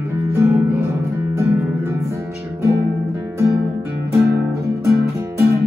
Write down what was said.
Jogar meu futebol.